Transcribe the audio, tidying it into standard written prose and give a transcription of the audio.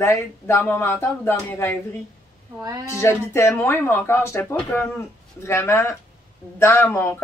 D'être dans mon mental ou dans mes rêveries. Puis j'habitais moins mon corps. J'étais pas comme vraiment dans mon corps.